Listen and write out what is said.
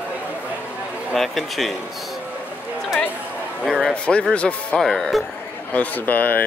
Mac and cheese. It's alright. We are at Flavors of Fire, hosted by